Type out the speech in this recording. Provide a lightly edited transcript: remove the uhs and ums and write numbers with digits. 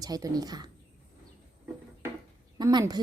ใช้ตัวนี้ค่ะ น้ำมันพื